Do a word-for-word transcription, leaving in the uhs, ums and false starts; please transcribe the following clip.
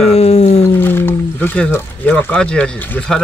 이렇게 해서 얘가 까져야지. 이게 살아.